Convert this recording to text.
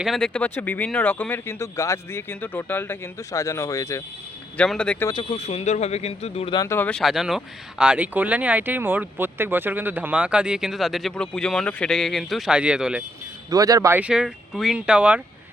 এখানে দেখতে পাচ্ছ বিভিন্ন রকমের কিন্তু গাছ দিয়ে কিন্তু টোটালটা কিন্তু সাজানো হয়েছে। যেমনটা দেখতে পাচ্ছ খুব সুন্দরভাবে কিন্তু দুর্দান্তভাবে সাজানো। আর এই কল্যাণী আইটিআই মোড় প্রত্যেক বছর কিন্তু ধামাকা দিয়ে কিন্তু তাদের যে পুরো পুজো মণ্ডপ সেটাকে কিন্তু সাজিয়ে তোলে। 2022-এর টুইন টাওয়ার।